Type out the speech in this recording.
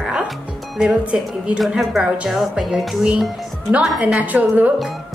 Little tip, if you don't have brow gel but you're doing not a natural look,